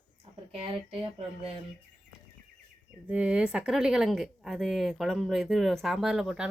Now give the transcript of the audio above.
அப்புறம் கேரட்டு, அப்புறம் அந்த இது சக்கரவள்ளி கிழங்கு, அது குழம்பு இது சாம்பாரில் போட்டாலும்.